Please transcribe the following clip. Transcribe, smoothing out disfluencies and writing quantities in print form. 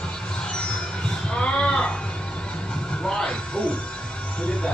Ah! Why? Oh, who did that?